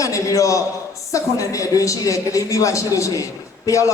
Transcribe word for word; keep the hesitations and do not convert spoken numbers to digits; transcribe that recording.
ကနေပြီးတော့ဆယ့်ခုနစ်နှစ်အတွင်းရှိတဲ့ကလေးမိဘရှိလို့ရှိရင်တယောက်လောက်။